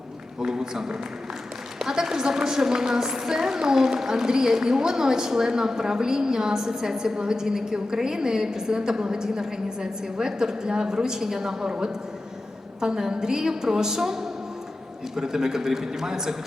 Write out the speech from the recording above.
Голову центру. А також запрошуємо на сцену Андрія Іонова, члена правління Асоціації благодійників України, президента благодійної організації «Вектор» для вручення нагород. Пане Андрію, прошу. І перед тим, як Андрій піднімається,